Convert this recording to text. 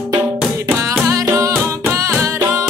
पहाड़ों।